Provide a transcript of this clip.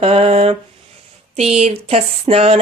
ತೀರ್ಥಸ್ನಾನ.